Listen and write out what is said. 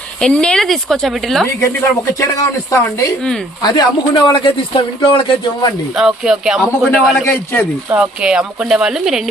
ఎన్నైనా తీసుకోవచ్చా వీటిలో? మీకు ఎన్ని కావాలి, ఒక చీర కావాలి ఇస్తామండి. అదే అమ్ముకునే వాళ్ళకైతే ఇస్తాం, ఇంట్లో వాళ్ళకైతే ఇవ్వండి. ఓకే ఓకే అమ్ముకునే వాళ్ళకే ఇచ్చేది. ఓకే, అమ్ముకునే వాళ్ళు మీరు ఎన్ని.